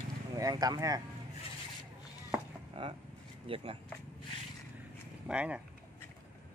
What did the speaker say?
Mọi người an tâm ha. Đó, giật nè, máy nè.